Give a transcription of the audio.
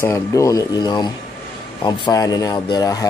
Time doing it, you know, I'm finding out that I